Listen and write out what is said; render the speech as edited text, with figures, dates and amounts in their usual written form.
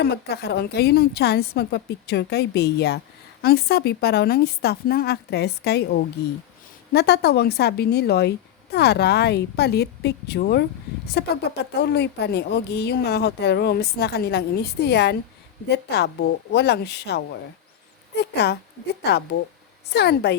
Magkakaroon kayo ng chance magpa-picture kay Bea. Ang sabi pa raw ng staff ng actress kay Ogie. Natatawang sabi ni Loy, "Taray, palit picture." Sa pagpapatuloy pa ni Ogie, yung mga hotel rooms na kanilang inistayan, detabo, walang shower. Teka, detabo, saan ba?